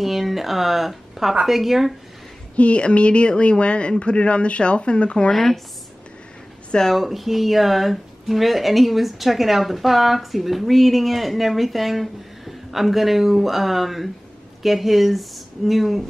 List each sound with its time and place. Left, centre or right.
0.0 s speech: centre
2.5 s speech: left
5.3 s speech: centre
7.0 s speech: centre